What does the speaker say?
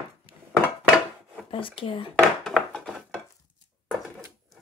Parce que.